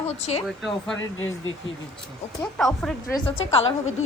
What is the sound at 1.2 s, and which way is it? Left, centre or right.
Speech, left.